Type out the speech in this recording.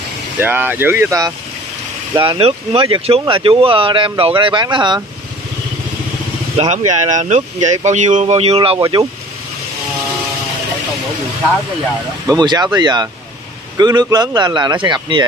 Dạ, dữ vậy ta. Là nước mới giật xuống là chú đem đồ ra đây bán đó hả? Là hổng gài là nước vậy bao nhiêu lâu rồi chú? Để coi bữa 16 tới giờ đó. Bữa 16 tới giờ. Cứ nước lớn lên là nó sẽ ngập như vậy.